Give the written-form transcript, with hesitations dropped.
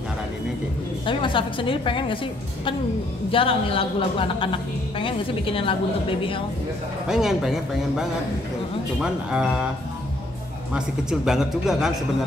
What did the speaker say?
Nyaraninnya kayak begitu. Tapi Mas Syafiq sendiri pengen gak sih, kan jarang nih lagu-lagu anak-anak, pengen gak sih bikinin lagu untuk Baby L? Pengen, pengen, pengen banget gitu. Cuman masih kecil banget juga kan sebenarnya.